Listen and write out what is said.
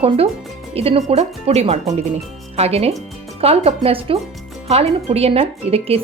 ಕೊಂಡು ಇದನ್ನು ಕೂಡ ಪುಡಿ ಮಾಡ್ಕೊಂಡಿದ್ದೀನಿ. ಹಾಗೆಯೇ 1/4 ಕಪ್ನಷ್ಟು ಹಾಲಿನ ಪುಡಿಯನ್ನು ಇದಕ್ಕೆ.